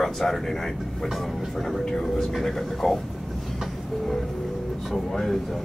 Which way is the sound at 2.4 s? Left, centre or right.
Centre.